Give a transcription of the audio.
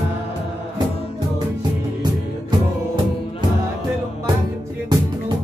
ដូចជាទ្រង់ឡើយពេលលំបាកខ្ញុំច្រៀងទ្រង់។